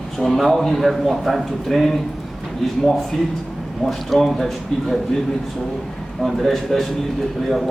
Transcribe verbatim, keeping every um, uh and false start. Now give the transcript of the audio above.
So now he have more time to train. He's more fit, more strong, have speed, have dribbling. So André especially the player who.